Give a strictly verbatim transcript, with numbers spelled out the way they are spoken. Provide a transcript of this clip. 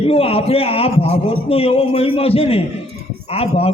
એટલું આપણે આ ભાગવતનો એવો મહિમા છે ને, આ ભાગ.